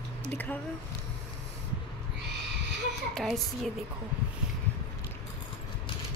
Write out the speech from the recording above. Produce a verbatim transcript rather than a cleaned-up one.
दिखा गाइस, ये देखो।